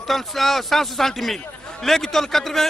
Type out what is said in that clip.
Tonne 160 000, léegi tonne 80.